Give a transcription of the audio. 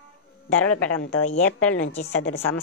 ధరలు పెరగడంతో ఏప్రిల్ నుంచి సదరు సంస్థ.